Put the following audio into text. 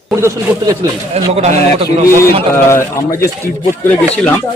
পরিদর্শন করতে গেছিলেন? অ্যাকচুয়ালি আমরা যে স্পিড বোট করে গেছিলাম।